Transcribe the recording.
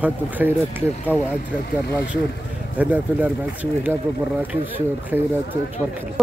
هاد الخيرات اللي بقاو عند هذا الرجل هنا في الأربعة سويهله بمراكش، الخيرات تبارك الله.